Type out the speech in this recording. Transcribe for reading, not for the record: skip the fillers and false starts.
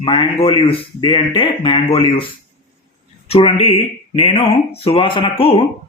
Mango leaves. They అంటే mango leaves. చూడండి, నేను సువాసనకు.